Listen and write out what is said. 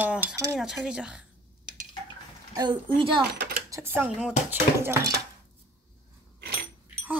상이나 차리자. 아유, 의자, 책상 이런 거 다 챙기자고. 아.